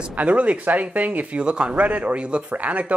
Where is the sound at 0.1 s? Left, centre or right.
Right.